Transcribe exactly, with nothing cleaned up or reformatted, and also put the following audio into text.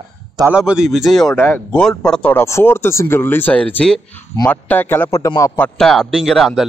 தளபதி விஜயோட கோல்ட் படத்தோட fourth single release ஆயிருச்சு. மட்டை கிளப்பட்டுமா பட்டை அப்படிங்கிற அந்த.